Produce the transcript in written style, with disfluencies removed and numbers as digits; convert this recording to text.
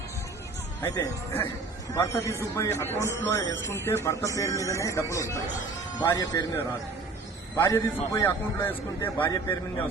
అయితే భర్త తీసుకుపోయి అకౌంట్లో వేసుకుంటే భర్త పేరు మీదనే డబ్బులు వస్తాయి, భార్య పేరు మీద రాదు. భార్య తీసుకుపోయి అకౌంట్లో వేసుకుంటే భార్య పేరు మీదనే.